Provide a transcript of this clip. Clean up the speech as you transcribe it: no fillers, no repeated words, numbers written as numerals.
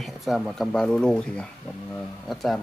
Exam và Campagnolo thì dòng Exam.